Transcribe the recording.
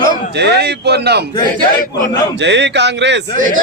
Jai Ponnam, Jai Congress.